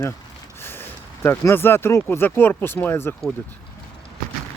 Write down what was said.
Так, назад руку, за корпус має заходити.